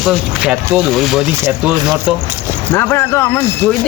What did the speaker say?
તો ખેંચતો દોરી બધી ખેંચતો જ નહોતો. ના, પણ આ તો અમને જોઈ.